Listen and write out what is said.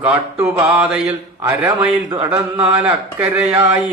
കാട്ടുപാതയിൽ അരമൈൽ നടന്നാൽ അക്കരയായി.